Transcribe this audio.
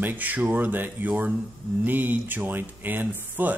Make sure that your knee joint and foot.